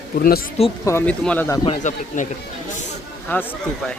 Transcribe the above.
पूर्ण स्तूप मी तुम्हाला दाखवण्याचा प्रयत्न करतो. हा स्तूप आहे.